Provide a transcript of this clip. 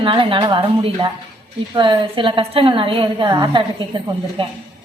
என்னால் வர முடியல. இப்போ சில கஷ்டங்கள் நிறைய இருக்குது. அது ஆத்தாட்ட கேட்கறதுக்கு வந்திருக்கேன்.